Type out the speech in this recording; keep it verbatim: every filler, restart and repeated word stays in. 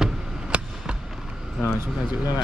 Rồi chúng ta giữ nó lại.